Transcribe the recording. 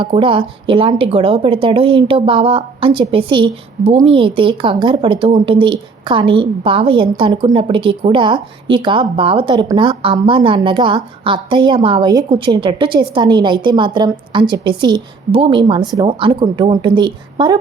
కూడా ఎలాంటి గొడవ పెడతాడో ఏంటో బావా అని చెప్పేసి భూమి అయితే కంగారు పడుతూ ఉంటుంది. కానీ బావ ఎంత అనుకున్నప్పటికీ కూడా ఇక బావ తరపున అమ్మా నాన్నగా అత్తయ్య మావయ్య కూర్చునేటట్టు చేస్తాను నేనైతే మాత్రం అని చెప్పేసి భూమి మనసులో అనుకుంటూ ఉంటుంది. మరో.